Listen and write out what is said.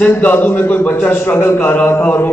सिंध दादू में कोई बच्चा स्ट्रगल कर रहा था और वो।